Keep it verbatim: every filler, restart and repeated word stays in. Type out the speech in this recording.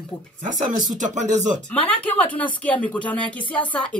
Kupi? Sasa amesuta pande zote. Manake huwa tunasikia mikutano ya kisiasa.